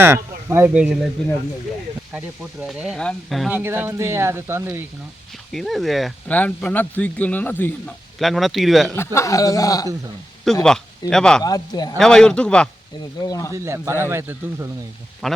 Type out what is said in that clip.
மழை பெய்யல பின்னாடி. கடையை போட்டுருவாரு. நீங்க தான் வந்து அதை திறந்து வைக்கணும். என்னது? பிளான் பண்ணால் தூக்கணும்னா தூக்கணும். பிளான் பண்ணா தூக்கிடுவேன். தூக்க சொல்லுங்க. தூக்குப்பா, ஏப்பா. பார்த்து. ஏப்பா, இவர் தூக்குப்பா. இதை தூக்கணும். இது இல்லை, பழ பயத்தை தூக்க சொல்லுங்க இப்போ.